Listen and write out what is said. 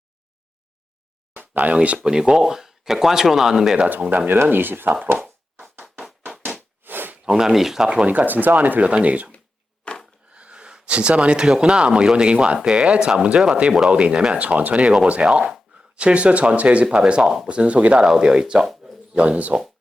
나영 20분이고 객관식으로 나왔는데 다 정답률은 24%. 정답률 24%니까 진짜 많이 틀렸다는 얘기죠. 진짜 많이 틀렸구나 뭐 이런 얘기인 것 같아. 자, 문제를 봤더니 뭐라고 돼 있냐면 천천히 읽어보세요. 실수 전체의 집합에서 무슨 속이다 라고 되어 있죠. 연속.